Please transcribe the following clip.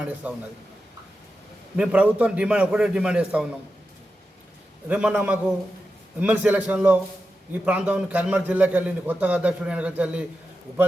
చేస్తూ ఉన్నది. మేము ప్రభుత్వం ఒకటే డిమాండ్ చేస్తూ ఉన్నాం. రేమన్నా మాకు ఎమ్మెల్సీ ఎలక్షన్లో ఈ ప్రాంతం కరీంనగర్ జిల్లాకి వెళ్ళి కొత్తగా అధ్యక్షుడు వెనక వెళ్ళి.